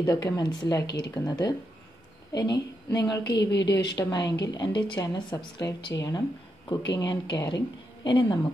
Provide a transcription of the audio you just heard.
ഇതൊക്കെ മനസ്സിലാക്കിയിരിക്കുന്നത്. ഇനി നിങ്ങൾക്ക് ഈ വീഡിയോ ഇഷ്ടമായെങ്കിൽ എന്റെ ചാനൽ സബ്സ്ക്രൈബ് ചെയ്യണം. Cooking and caring. ഇനി നമുക്ക്